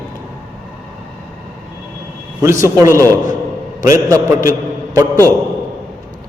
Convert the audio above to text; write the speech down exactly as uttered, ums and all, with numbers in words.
ಉಳಿಸಿಕೊಳ್ಳಲು ಪ್ರಯತ್ನ ಪಟ್ಟಿ ಪಟ್ಟು.